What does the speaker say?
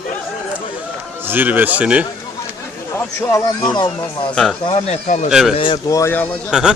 Zirvesini Tam şu alandan alman lazım. Ha. Daha net alırsın Evet. eğer doğayı alacaksan.